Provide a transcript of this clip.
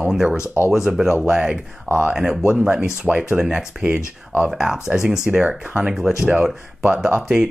There was always a bit of lag, and it wouldn't let me swipe to the next page of apps. As you can see there, it kind of glitched out, but the update